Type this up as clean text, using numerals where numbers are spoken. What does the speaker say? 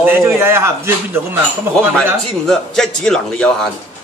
你中意睇下唔知去邊度噶嘛？咁啊我唔係知唔得，即係自己能力有限。